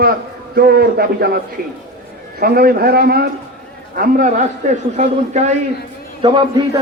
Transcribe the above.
জোর দাবি জানাচ্ছি। সংগ্রামী ভাইরা আমার, আমরা রাষ্ট্রের সুশাসন চাই, জবাবদিহিতা।